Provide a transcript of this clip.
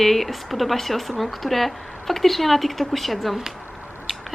Spodoba się osobom, które faktycznie na TikToku siedzą.